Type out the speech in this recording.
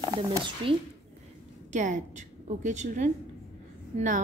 The Mystery Cat. Okay children, now.